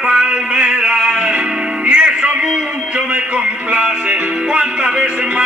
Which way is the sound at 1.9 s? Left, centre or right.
Right.